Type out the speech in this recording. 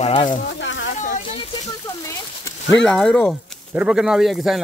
Parada. Milagro. Pero porque no había quizás en la